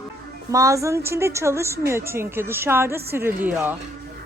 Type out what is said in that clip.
Mağazanın içinde çalışmıyor çünkü dışarıda sürülüyor.